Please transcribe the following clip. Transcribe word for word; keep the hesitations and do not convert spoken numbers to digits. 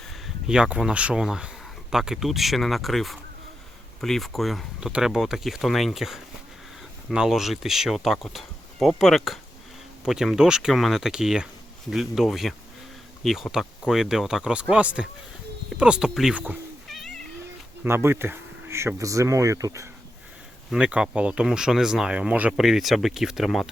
Як вона, що вона. Так і тут ще не накрив плівкою, то треба отаких тоненьких наложити ще отак от поперек. Потім дошки у мене такі є дл- довгі. Їх отак кое-де отак розкласти. І просто плівку набити, щоб зимою тут не капало, тому що не знаю, може, прийдеться биків тримати.